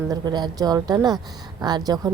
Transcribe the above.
করে। আর জলটা না, আর যখন।